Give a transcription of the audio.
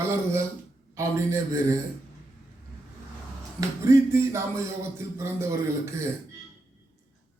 வளருதல் அப்படின்னே பேர். இந்த பிரீத்தி நாம யோகத்தில் பிறந்தவர்களுக்கு.